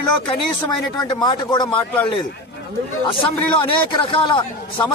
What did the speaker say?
కనీసమైనటువంటి మాట కూడా మాట్లాడలేదు. అసెంబ్లీలో అనేక రకాల సమస్యలు.